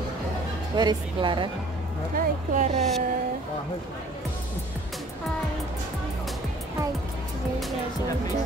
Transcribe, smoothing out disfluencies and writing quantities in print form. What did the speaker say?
Where is Clara? Hi, Clara. Hi. Hi.